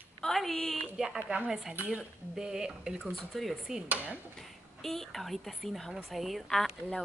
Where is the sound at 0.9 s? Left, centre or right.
Centre.